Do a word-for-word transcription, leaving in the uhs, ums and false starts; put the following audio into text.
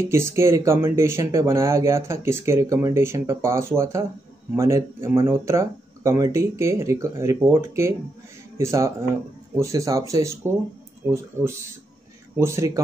किसके रिकमेंडेशन पे बनाया गया था, किसके रिकमेंडेशन पे पास हुआ था? मन मल्होत्रा कमेटी के रिपोर्ट के हिसाब उस हिसाब से इसको उस उस उस।